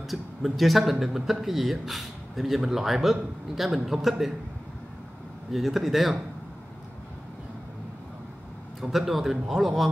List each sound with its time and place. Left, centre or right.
0.1 s speech: centre
5.5 s speech: centre
8.8 s speech: centre